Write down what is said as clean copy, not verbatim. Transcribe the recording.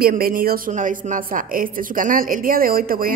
Bienvenidos una vez más a este su canal. El día de hoy te voy a